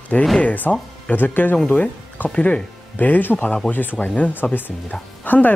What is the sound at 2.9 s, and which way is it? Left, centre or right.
Speech, left.